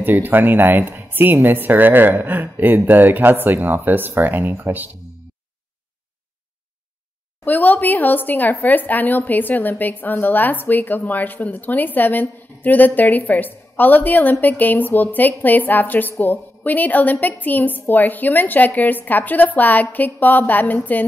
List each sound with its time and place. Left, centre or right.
0.0 s speech: right
7.4 s a woman's voice: left